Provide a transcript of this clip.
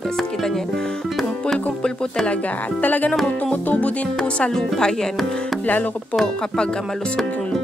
Kita niyo, kumpul-kumpul po talaga. At talaga namang tumutubo din po sa lupa yan. Lalo ko po kapag malusog yung lupa.